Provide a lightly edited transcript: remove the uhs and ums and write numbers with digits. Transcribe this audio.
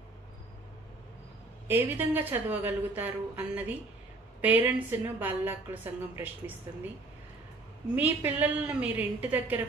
ఏ విధంగా చదవగలుగుతారు అన్నది పేరెంట్స్ను బాలల హక్కుల సంఘం ప్రశ్నిస్తుంది. మీ పిల్లలను మీరు ఇంటి దగ్గర